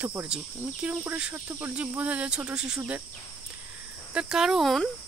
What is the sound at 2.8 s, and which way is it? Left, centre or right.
Cricket, right.